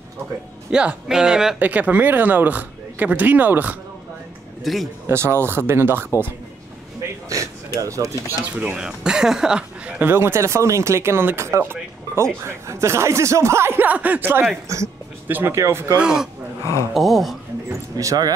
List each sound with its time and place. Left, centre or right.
0.7 s speech: centre
1.6 s speech: centre
4.7 s speech: centre
5.0 s speech: right
7.0 s a sound: right
7.8 s speech: right
8.3 s speech: right
8.7 s speech: centre
10.0 s speech: right
16.0 s speech: centre
17.9 s speech: right